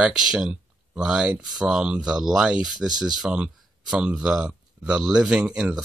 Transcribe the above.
Right, from the life. This is from the living in the